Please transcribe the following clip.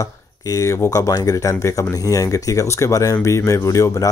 कि वो कब आएंगे रिटर्न पे, कब नहीं आएंगे, ठीक है। उसके बारे में भी मैं वीडियो बना।